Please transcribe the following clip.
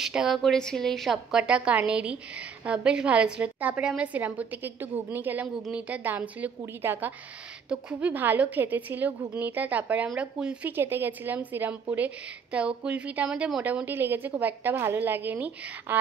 টাকা করেছিল এই সবকটা কানেরই, বেশ ভালো ছিল। তারপরে আমরা শ্রীরামপুর থেকে একটু ঘুগনি খেলাম, ঘুগনিটার দাম ছিল 20 টাকা। তো খুবই ভালো খেতে ছিল ঘুগনিটা। তারপরে আমরা কুলফি খেতে গেছিলাম শ্রীরামপুরে, তো কুলফিটা আমাদের মোটামুটি লেগেছে, খুব একটা ভালো লাগেনি। আর